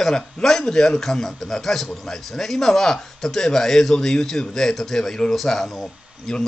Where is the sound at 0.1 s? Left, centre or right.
Centre.